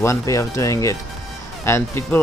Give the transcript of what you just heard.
One way of doing it. And people